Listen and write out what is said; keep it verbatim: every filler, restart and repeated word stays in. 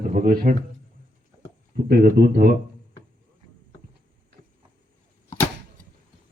प्रदर्शन पुन्हा एकदा दोन धावा.